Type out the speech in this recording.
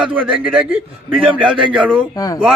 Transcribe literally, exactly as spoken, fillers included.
డెంగి డెంగి బియ్యం ఢేల్ దెంగాడు.